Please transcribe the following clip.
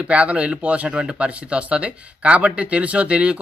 పేదలు వెళ్ళిపోవాల్సినటువంటి పరిస్థితి వస్తుంది. కాబట్టి తెలుసో తెలియకో.